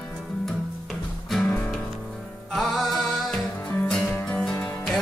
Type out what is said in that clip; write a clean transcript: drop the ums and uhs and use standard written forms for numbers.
I